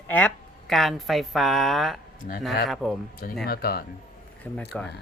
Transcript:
แอปการไฟฟ้า นะครับ นะครับผม ตัวนี้ขึ้นมาก่อน ขึ้นมาก่อน